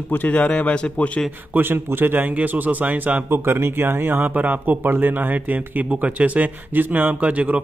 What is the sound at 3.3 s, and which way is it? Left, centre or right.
Speech, right.